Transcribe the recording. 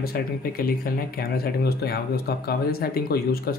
Setting पे click करना है। कैमरा सेटिंग दोस्तों यहाँ पर दोस्तों आप काफ़ी सेटिंग को यूज़ कर।